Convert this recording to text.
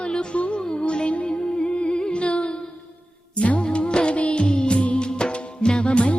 పువ్వులెన్నో నవ్వవే. నవమల్.